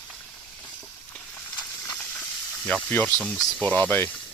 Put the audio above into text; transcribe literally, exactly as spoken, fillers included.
Yapıyorsun bu sporu ağabey.